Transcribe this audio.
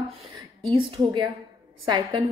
East हो गया, साइकन।